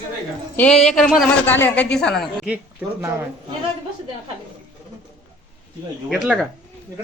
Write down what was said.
हे एक मध्ये मध्ये आले, काही दिसाना नाही. की तिथं नाव आहे. घेतलं का?